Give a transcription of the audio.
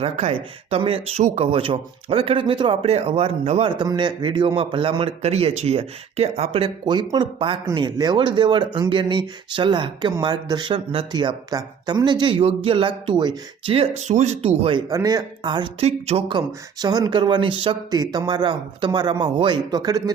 રખાય? તમે શું કહો છો? હવે ખેડૂત મિત્રો, આપણે અવારનવાર તમને વિડીયોમાં ભલામણ કરીએ છીએ કે આપણે કોઈ પણ પાકની લેવડ દેવડ અંગેની સલાહ કે માર્ગદર્શન નથી આપતા. તમને જે યોગ્ય લાગતું હોય, જે સૂઝતું હોય અને આર્થિક જોખમ સહન કરવાની શક્તિ તમારામાં હોય તો ખેડૂત.